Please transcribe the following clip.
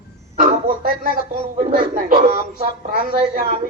त्यांना बोलता येत नाही का? तोंड उघडता येत नाही का? आमचा प्राण जायचे आम्ही.